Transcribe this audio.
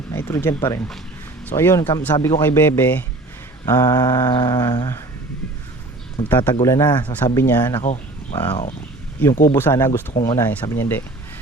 Nitrogen pa rin. So ayun, sabi ko kay Bebe, magtatagulan na. So sabi niya, nako, yung kubo sana gusto kong una eh. Sabi niya hindi.